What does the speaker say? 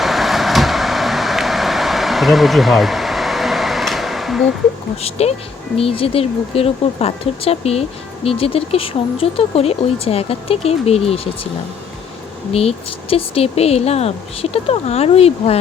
এটা প্রচুর হার্ড। বহু কষ্টে নিজেদের বুকের ওপর পাথর চাপিয়ে নিজেদেরকে সংযত করে ওই জায়গার থেকে বেরিয়ে এসেছিলাম। নেক্সট যে স্টেপে এলাম সেটা তো আরোই ভয়ানক।